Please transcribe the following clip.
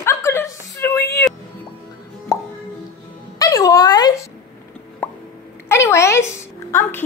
I'm gonna sue you. Anyways, I'm